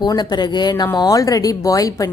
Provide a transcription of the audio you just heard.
போன பிறகு நம்ம ஆல்ரெடி பாயில் பண்ணி